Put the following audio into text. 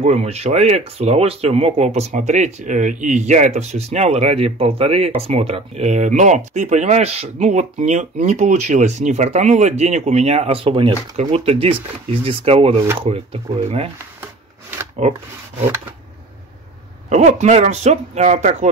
Мой человек с удовольствием мог его посмотреть, и я это все снял ради полторы просмотра. Но, ты понимаешь, ну вот не получилось, не фартануло, денег у меня особо нет. Как будто диск из дисковода выходит такой, да? Оп, оп. Вот, на этом все. Так вот.